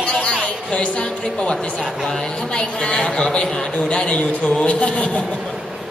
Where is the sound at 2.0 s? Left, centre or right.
Centre.